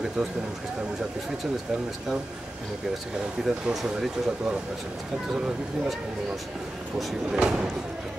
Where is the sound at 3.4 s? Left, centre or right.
Centre.